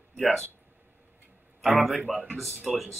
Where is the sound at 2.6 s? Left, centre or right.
Centre.